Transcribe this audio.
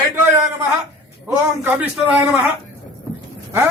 హైడ్రాయ నమః. ఓం కమిషనరాయ నమః.